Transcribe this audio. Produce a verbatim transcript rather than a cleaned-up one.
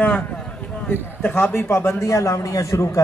इंतखाबी पाबंदियां लावणियां शुरू कर।